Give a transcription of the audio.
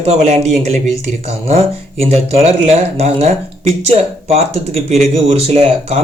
விளையாண்டு எங்களை வீழ்த்தியிருக்காங்க. இந்த தொடரில் நாங்கள் பிச்சை பார்த்ததுக்கு பிறகு ஒரு சில.